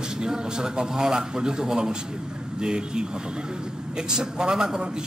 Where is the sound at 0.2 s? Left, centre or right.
Centre.